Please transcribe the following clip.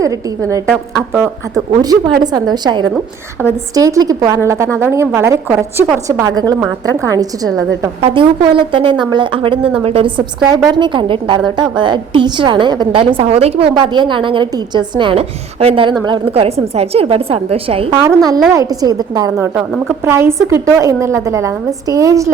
ഒരു ടീമിന് കേട്ടോ. അപ്പോൾ അത് ഒരുപാട് സന്തോഷമായിരുന്നു. അപ്പോൾ അത് സ്റ്റേറ്റിലേക്ക് പോകാനുള്ളതാണ്. അതാണ് ഞാൻ വളരെ കുറച്ച് കുറച്ച് ഭാഗങ്ങൾ മാത്രം കാണിച്ചിട്ടുള്ളത് കേട്ടോ. പതിവ് പോലെ തന്നെ നമ്മൾ അവിടെ നിന്ന് നമ്മളുടെ ഒരു സബ്സ്ക്രൈബറിനെ കണ്ടിട്ടുണ്ടായിരുന്നു കേട്ടോ. അപ്പോൾ ടീച്ചറാണ്. അപ്പോൾ എന്തായാലും സഹോദയക്ക് പോകുമ്പോൾ അധികം കാണാൻ അങ്ങനെ ടീച്ചേഴ്സിനെയാണ്. അപ്പോൾ എന്തായാലും നമ്മൾ അവിടെ നിന്ന് കുറേ സംസാരിച്ച് ഒരുപാട് സന്തോഷമായി. പാറു നല്ലതായിട്ട് ചെയ്തിട്ടുണ്ടായിരുന്നു കേട്ടോ. നമുക്ക് പ്രൈസ് കിട്ടുമോ എന്നുള്ളതിലല്ല, നമ്മൾ സ്റ്റേജിൽ